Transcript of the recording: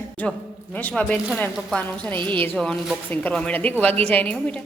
જો મેશવા બેન છે ને, એના પપ્પાનું છે ને એ જો અનબોક્સિંગ કરવા માંડ્યા. દીકુ, વાગી જાય નહીં હો બેટા.